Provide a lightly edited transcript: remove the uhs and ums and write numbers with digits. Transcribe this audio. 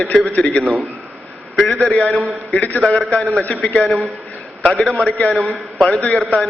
നിക്ഷേപിച്ചിരിക്കുന്നു. പിഴുതെറിയാനും ഇടിച്ചു തകർക്കാനും നശിപ്പിക്കാനും തകിടം മറിക്കാനും പണിതുയർത്താനും.